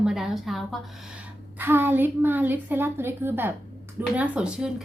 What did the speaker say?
รมดาเช้าๆก็ ทาลิปมาลิปเซรั่มตัวนี้คือแบบดูน่าสดชื่น